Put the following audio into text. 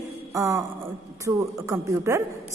through a computer.